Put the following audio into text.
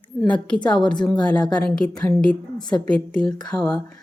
नक्कीच आवर्जून घाला, कारण की थंडीत सफेद तीळ खावा.